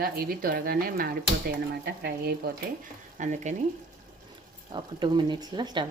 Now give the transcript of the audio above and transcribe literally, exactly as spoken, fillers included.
ఇవి త్వరగానే మాడిపోతాయి అన్నమాట, ఫ్రై అయిపోతాయి. అందుకని ఒక టూ మినిట్స్లో స్టవ్.